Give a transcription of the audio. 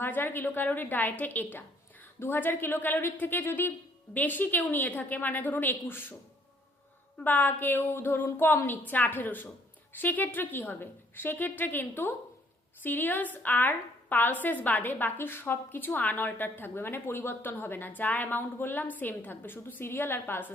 2000 kilo ক্যালোরির ডায়েটে এটা 2000 kilo ক্যালোরির থেকে যদি বেশি কেউ নিয়ে থাকে, মানে ধরুন 2100, বা কেউ ধরুন কম নিচ্ছে 1800, সেক্ষেত্রে কি হবে? সেক্ষেত্রে কিন্তু সিরিয়ালস আর পালসেস বাদে বাকি সব কিছু আনঅল্টার থাকবে, মানে পরিবর্তন হবে না, যা অ্যামাউন্ট বললাম সেম থাকবে, শুধু সিরিয়াল আর পালসেস।